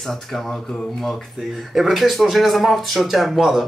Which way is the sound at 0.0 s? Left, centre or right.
Centre.